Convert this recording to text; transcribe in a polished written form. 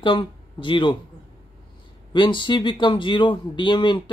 Become 0. When C become 0, DMA.